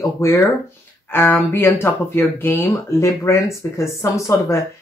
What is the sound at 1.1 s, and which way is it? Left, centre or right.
Speech, left.